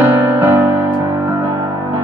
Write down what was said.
(no speech)